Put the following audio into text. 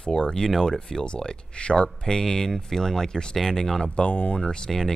Before, you know what it feels like. Sharp pain, feeling like you're standing on a bone or standing